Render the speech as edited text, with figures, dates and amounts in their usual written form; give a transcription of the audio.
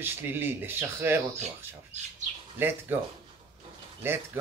שלילי, לשחרר אותו עכשיו. Let go. Let go.